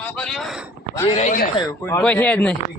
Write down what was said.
કોઈ છે જ નહીં.